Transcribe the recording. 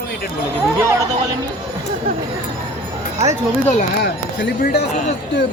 বলেছে, ভিডিও করাতে বলেনি। আরে ছবি তোলা, হ্যাঁ, সেলিব্রিটি আসলে তো।